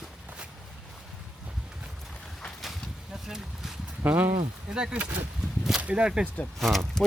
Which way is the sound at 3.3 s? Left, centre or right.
Centre.